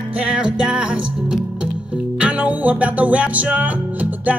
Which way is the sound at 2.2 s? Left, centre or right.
Right.